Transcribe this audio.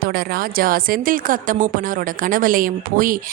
ராஜா செந்தில் காத்த மூப்பனாரோட கனவுலையும் போய்.